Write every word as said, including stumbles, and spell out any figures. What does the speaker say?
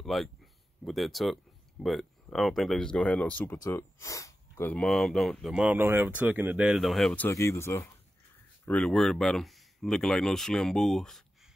Like with that tuck, but I don't think they just gonna have no super tuck, cause mom don't, the mom don't have a tuck and the daddy don't have a tuck either. So really worried about them looking like no slim bulls.